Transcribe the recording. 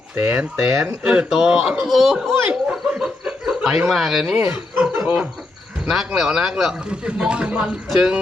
แตนแตนเออต่อโอ้ย ไปมากเลยนี่โอ้ นักแล้วนักแล้ว เชิง